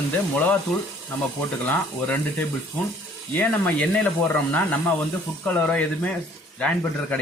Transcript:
வந்து மிளகாத்தூள் நம்ம போட்டுக்கலாம், ஒரு 2 டேபிள் ஸ்பூன். ஏன் நம்ம எண்ணெயில் போடுறோம்னா நம்ம வந்து ஃபுட் கலரோ எதுவுமே ஜாயின் பண்ணுறது.